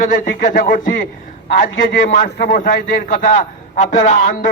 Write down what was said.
জিজ্ঞাসা করছি, আজকে যে মাস্টারমশাইদের কথা আপনারা আন্দোলন।